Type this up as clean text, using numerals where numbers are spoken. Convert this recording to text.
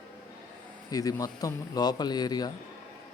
ఇది మొత్తం లోపల ఏరియా.